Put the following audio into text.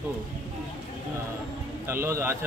Talloju Achar.